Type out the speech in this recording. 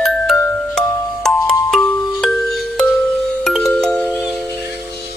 (no speech)